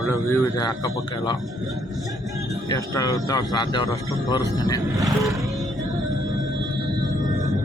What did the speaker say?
ಒಳ್ಳೆ ವ್ಯೂ ಇದೆ ಅಕ್ಕಪಕ್ಕ ಎಲ್ಲ. ಎಷ್ಟಾಗುತ್ತೋ ಸಾಧ್ಯವಾದಷ್ಟು ತೋರಿಸ್ತೀನಿ.